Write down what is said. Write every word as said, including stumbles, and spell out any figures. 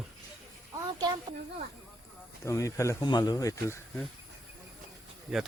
তো আমি ইফালে সোমালোঁ। এইটো ইয়াত।